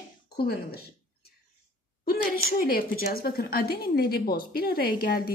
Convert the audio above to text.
Kullanılır. Bunları şöyle yapacağız. Bakın adeninle riboz bir araya geldiği